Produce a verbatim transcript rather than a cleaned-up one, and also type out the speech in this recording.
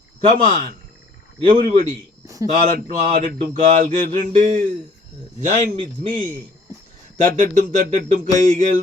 Come on everybody, தாளட்டும் ஆடட்டும் கால்கள் ரெண்டு. Join with me. தட்டட்டும் தட்டட்டும் கைகள்.